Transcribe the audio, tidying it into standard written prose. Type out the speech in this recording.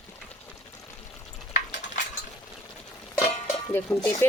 দেখুন পেঁপে।